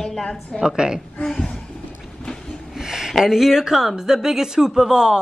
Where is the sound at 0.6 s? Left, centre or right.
Right.